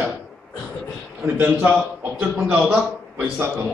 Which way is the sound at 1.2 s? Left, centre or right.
Right.